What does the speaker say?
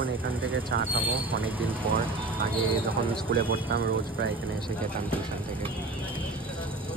এখান থেকে চা খাবো অনেকদিন পর। আগে যখন স্কুলে পড়তাম রোজ প্রায় এখানে এসে খেতাম টিউশন থেকে।